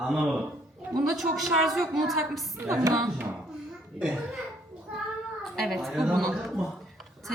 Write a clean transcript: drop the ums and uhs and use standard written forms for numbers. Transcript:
Anlamadım. Bunda çok şarj yok. Bunu takmışsın da buna. Evet, bu bunun.